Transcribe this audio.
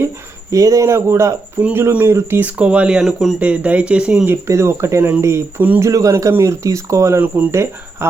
ఏదైనా కూడా పుంజులు మీరు తీసుకోవాలి అనుకుంటే దయచేసి నేను చెప్పేది ఒక్కటేనండి, పుంజులు కనుక మీరు తీసుకోవాలనుకుంటే ఆ